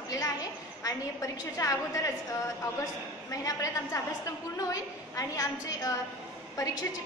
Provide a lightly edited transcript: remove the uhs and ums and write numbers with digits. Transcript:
संपलेला आहे आणि परीक्षेच्या अगोदरच ऑगस्ट महिन्यापर्यंत आमचा अभ्यासक्रम पूर्ण होईल आणि आमचे परीक्षेची.